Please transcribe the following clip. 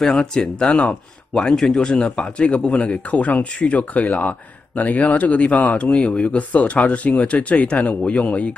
非常的简单哦，完全就是呢把这个部分呢给扣上去就可以了啊。那你可以看到这个地方啊，中间有一个色差，这是因为这一带呢，我用了一